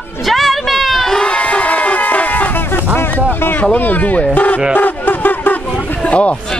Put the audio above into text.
Germe! Ansa, Ansaloni al 2. Sì. Oh.